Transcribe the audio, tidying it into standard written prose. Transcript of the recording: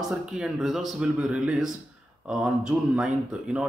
Answer key and results will be released on June 9th.